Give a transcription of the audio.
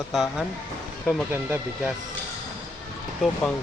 Bataan. Ito maganda bigas. Ito pang